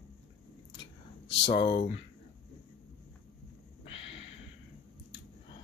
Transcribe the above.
So.